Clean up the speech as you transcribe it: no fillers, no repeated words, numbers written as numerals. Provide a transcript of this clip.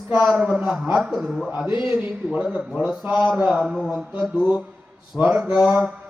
ಸಂಸ್ಕಾರವನ್ನ ಹಾಕಿದ್ರು. ಅದೇ ರೀತಿ ಒಳಗ ಗೊಳಸಾರ ಅನ್ನುವಂಥದ್ದು ಸ್ವರ್ಗ.